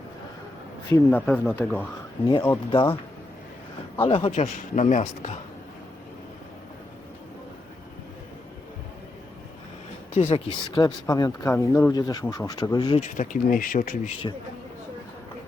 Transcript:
Film na pewno tego nie odda, ale chociaż namiastka. Tu jest jakiś sklep z pamiątkami. No ludzie też muszą z czegoś żyć w takim mieście oczywiście.